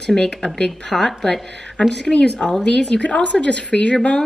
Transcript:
To make a big pot, but I'm just gonna use all of these. You could also just freeze your bones.